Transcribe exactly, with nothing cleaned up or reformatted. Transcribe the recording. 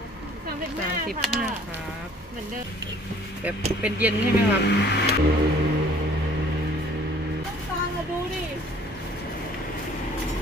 สามสิบห้าครับ เหมือนเดิม แบบเป็นเย็นใช่ไหมครับ ต้องตามมาดูดิ